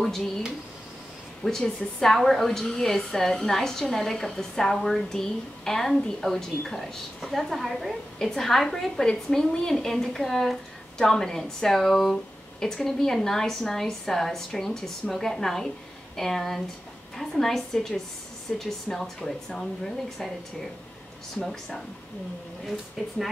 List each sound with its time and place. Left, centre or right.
0.0 s speech: centre
1.4 s a woman's voice: centre
21.5 s a woman's voice: centre